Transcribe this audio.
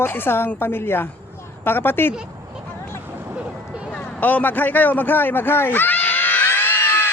Isang pamilya. Mga kapatid. Oh, mag-hi kayo, mag-hi, mag-hi.